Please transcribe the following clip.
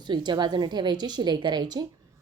सुईच्या बाजूने ठेवायची, शिलाई करायची.